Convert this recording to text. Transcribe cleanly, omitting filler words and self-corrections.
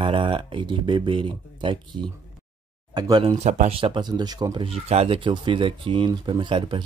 Para eles beberem. Tá aqui. Agora nessa parte tá passando as compras de casa que eu fiz aqui no supermercado.